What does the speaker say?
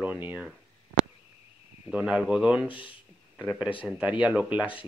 Colonia. Don Algodón representaría lo clásico.